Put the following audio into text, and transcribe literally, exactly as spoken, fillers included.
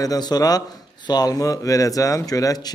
Sonra sualımı verəcəm. Görək ki,